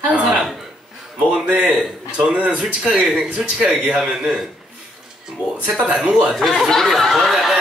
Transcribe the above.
한 사람. 뭐 근데 저는 솔직하게 얘기하면은 뭐 셋 다 닮은 것 같아요. 저는 모르겠어요. 저는 약간.